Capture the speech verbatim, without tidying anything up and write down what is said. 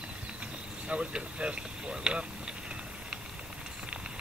I was gonna test before I left.